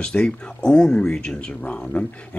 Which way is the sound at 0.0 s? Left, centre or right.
Left.